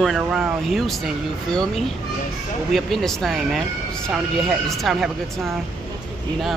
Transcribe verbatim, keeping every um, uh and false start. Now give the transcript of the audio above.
Around Houston, you feel me? Yes, sir. But we up in this thing, man. It's time to get happy. It's time to have a good time. You know.